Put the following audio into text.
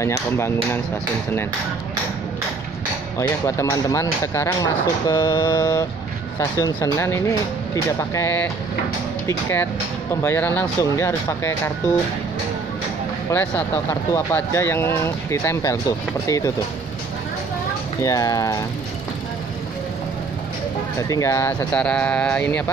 Banyak pembangunan Stasiun Senen. Oh ya, buat teman-teman, sekarang masuk ke Stasiun Senen ini tidak pakai tiket pembayaran langsung, dia harus pakai kartu flash atau kartu apa aja yang ditempel tuh, seperti itu tuh. Ya, jadi nggak secara ini apa?